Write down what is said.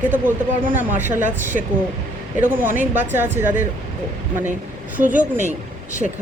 তো বলতে পারবো না মার্শাল আর্টস শেখো, এরকম অনেক বাচ্চা আছে যাদের মানে সুযোগ নেই শেখার।